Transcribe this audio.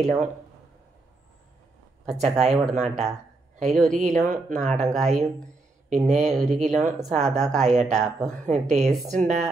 Kilo പച്ചക്കായ കൊടുന്നാട്ടാ. അതിൽ 1 kilo നാടൻ കായും പിന്നെ 1 കിലോ സാധാ കായ കേട്ടാ. അപ്പോൾ ടേസ്റ്റ് ഉണ്ടാ.